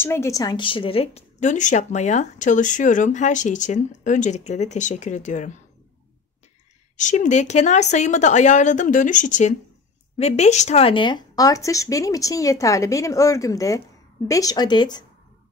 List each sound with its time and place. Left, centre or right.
0.0 s a woman's voice: centre; by 5.5 s left
7.0 s a woman's voice: left